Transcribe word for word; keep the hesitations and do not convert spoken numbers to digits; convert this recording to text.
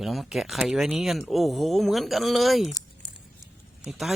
ดี๋ยวเรามาแกะไข่ใบนี้กัน โอ้โห เหมือนกันเลย ให้ตาย.